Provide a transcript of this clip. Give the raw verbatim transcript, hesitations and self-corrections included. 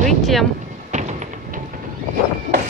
Открытием.